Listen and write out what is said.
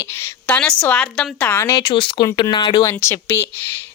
తన స్వార్థం తానే చూసుకుంటున్నాడు అని చెప్పి.